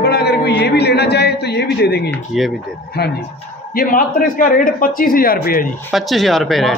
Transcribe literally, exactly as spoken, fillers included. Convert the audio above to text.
अगर कोई ये भी लेना चाहे तो ये भी दे देंगे जी। ये भी दे दें। हाँ जी, ये मात्र इसका रेट पच्चीस हजार रुपये है जी। पच्चीस हजार रुपये रेट।